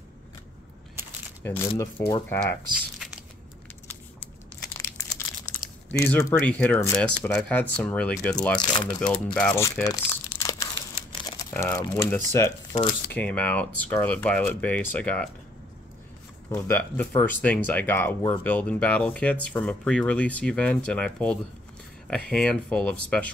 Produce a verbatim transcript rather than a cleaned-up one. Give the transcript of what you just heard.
And then the four packs. These are pretty hit or miss, but I've had some really good luck on the Build and Battle kits. Um, when the set first came out, Scarlet Violet base, I got, well, the, the first things I got were Build and Battle kits from a pre-release event, and I pulled a handful of special